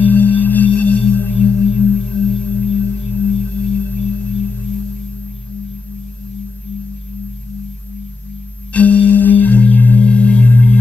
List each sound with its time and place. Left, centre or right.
0.0 s singing bowl: left
3.3 s singing bowl: left
8.7 s music: left